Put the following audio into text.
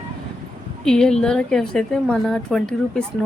ఈ ఎల్లోరా కేవ్స్ అయితే మన 20 రూపీస్.